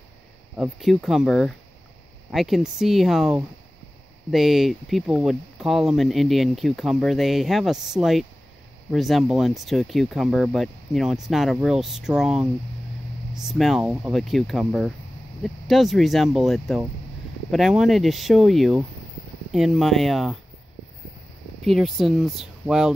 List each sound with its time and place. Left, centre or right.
0.6 s speech: centre
21.6 s speech: centre